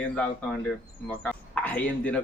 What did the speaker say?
ఏం తాగుతామండి, ఒక ఏం తిన.